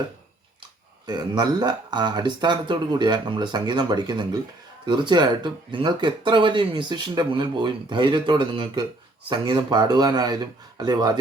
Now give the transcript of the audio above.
നല്ല അടിസ്ഥാനത്തോടു കൂടിയാണ് നമ്മൾ സംഗീതം പഠിക്കുന്നെങ്കിൽ തീർച്ചയായിട്ടും നിങ്ങൾക്ക് എത്ര വലിയ മ്യൂസീഷ്യന്റെ മുന്നിൽ പോയും ധൈര്യത്തോടെ നിങ്ങൾക്ക് സംഗീതം പാടുവാനായാലും അല്ലെങ്കിൽ.